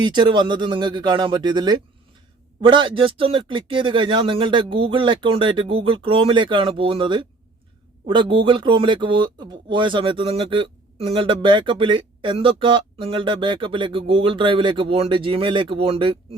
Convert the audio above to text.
Feature വന്നത് നിങ്ങൾക്ക് കാണാൻ പറ്റും. ഇതിൽ ഇവിടെ ജസ്റ്റ് ഒന്ന് ക്ലിക്ക് ചെയ്ത് കഴിഞ്ഞാൽ നിങ്ങളുടെ ഗൂഗിൾ അക്കൗണ്ടായിട്ട് ഗൂഗിൾ ക്രോമിലേക്കാണ് പോകുന്നത്. ഇവിടെ ഗൂഗിൾ ക്രോമിലേക്ക് പോയ സമയത്ത് നിങ്ങൾക്ക് നിങ്ങളുടെ ബാക്കപ്പിൽ എന്തൊക്കെ നിങ്ങളുടെ ബാക്കപ്പിലേക്ക് ഗൂഗിൾ ഡ്രൈവിലേക്ക് പോകുന്നുണ്ട്, ജിമെയിലേക്ക് പോകുന്നുണ്ട്,